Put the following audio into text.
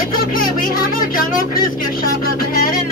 It's okay, we have our Jungle Cruise gift shop up ahead, and